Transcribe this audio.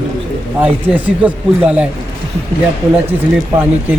हा ऐतिहासिकच पूल झाला आहे. या पुलाची सगळी पाहणी केली.